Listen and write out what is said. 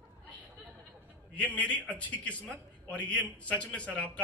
ये मेरी अच्छी किस्मत और ये सच में सर आपका।